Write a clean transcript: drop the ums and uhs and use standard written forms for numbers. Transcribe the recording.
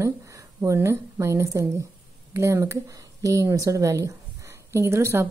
1 -5. இல்லை நமக்கு ஏ இன்வெர்ஸோட வேல்யூ. நீங்கள் இதோட ஸ்டாப்.